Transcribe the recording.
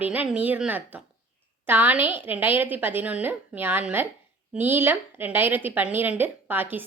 அப்படின்னா நீர்னு அர்த்தம். தானே 2011 மியான்மர். நீலம் 2012 பாகிஸ்தான்.